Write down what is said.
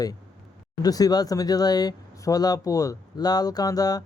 दुसरी बाजार समितीत आहे सोलापूर. लाल कांदा.